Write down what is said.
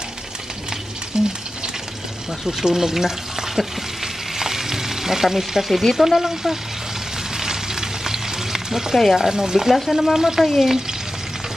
Masusunog na. Matamis kasi. Dito na lang pa. Ba't kaya, ano, bigla siya namamatay eh.